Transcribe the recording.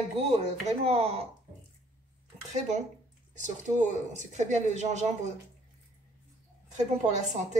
Un goût vraiment très bon. Surtout, on sait très bien le gingembre, très bon pour la santé.